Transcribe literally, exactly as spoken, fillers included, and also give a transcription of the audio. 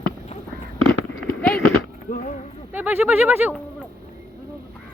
ദേ, ദേ, പശു പശു പശു.